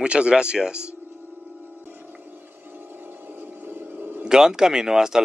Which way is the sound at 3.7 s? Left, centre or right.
Right.